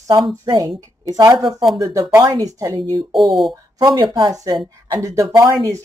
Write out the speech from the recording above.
Something. It's either from the divine is telling you or from your person, and the divine is